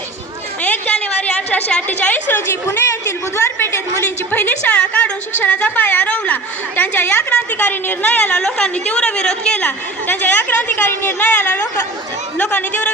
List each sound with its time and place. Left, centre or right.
0.6 s a sound: left
1.9 s a woman's voice: left
2.3 s a woman's voice: left
4.3 s a woman's voice: left
4.8 s a woman's voice: left
5.4 s a woman's voice: left
9.6 s a woman's voice: left
10.8 s a woman's voice: left
11.3 s a woman's voice: left